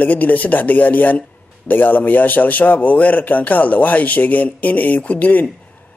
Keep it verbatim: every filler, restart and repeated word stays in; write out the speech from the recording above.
Laga dilay saddex dagaalyahan. Dagaalamayaasha Al-Shabaab oo weerarkan ka hadla waxay sheegeen in ay ku dileen.